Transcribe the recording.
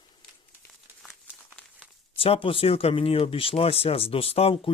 Ця посилка мені обійшлася з доставкою.